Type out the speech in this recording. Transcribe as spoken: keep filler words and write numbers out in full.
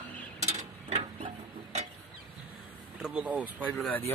Turbo का होस pipe लगा दिया।